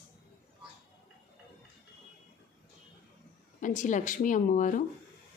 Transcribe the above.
మంచి లక్ష్మీ అమ్మవారు.